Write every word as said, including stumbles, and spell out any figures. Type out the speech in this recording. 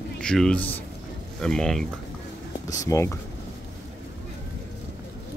Jews among the smog.